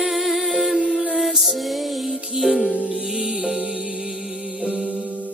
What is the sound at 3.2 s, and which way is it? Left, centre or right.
Music, centre.